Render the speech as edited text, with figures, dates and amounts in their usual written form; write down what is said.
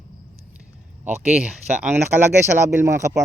Okay, ang nakalagay sa label mga ka-farmers.